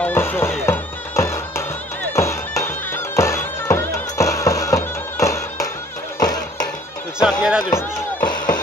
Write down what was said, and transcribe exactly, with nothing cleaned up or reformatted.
Davulu çok iyi. Bıçak yere düşmüş.